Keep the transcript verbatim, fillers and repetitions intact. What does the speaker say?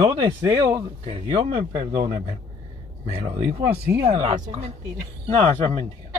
Yo deseo que Dios me perdone, pero me lo dijo así a la... Eso es mentira. No, eso es mentira.